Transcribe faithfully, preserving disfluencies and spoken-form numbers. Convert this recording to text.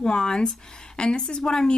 Wands, and this is what I'm